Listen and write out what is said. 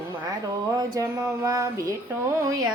મારો જમવા બેટો.